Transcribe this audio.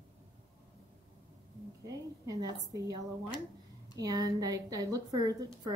Okay, and that's the yellow one. And I look for